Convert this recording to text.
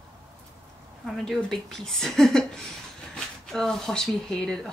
I'm gonna do a big piece. Oh, watch me hate it.